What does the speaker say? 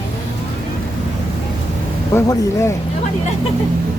เฮ้ยพอดีเลย พอดีเลย